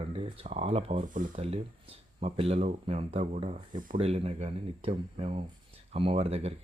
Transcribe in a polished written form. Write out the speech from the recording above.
అండి. చాలా పవర్ఫుల్ తల్లి. మా పిల్లలు మేమంతా కూడా ఎప్పుడు వెళ్ళినా కానీ నిత్యం మేము అమ్మవారి దగ్గరికి.